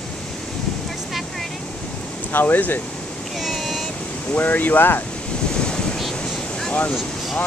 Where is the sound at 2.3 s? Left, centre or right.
Left.